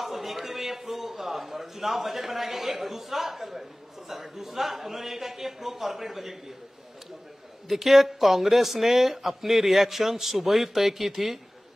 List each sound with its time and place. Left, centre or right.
0.0 s a sound: centre
4.1 s speech: centre
7.6 s speech: centre